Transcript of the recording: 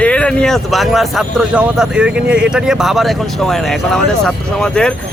এটা নিয়ে বাংলার ছাত্র জনতা এদেরকে নিয়ে, এটা নিয়ে ভাবার এখন সময় নাই। এখন আমাদের ছাত্র সমাজের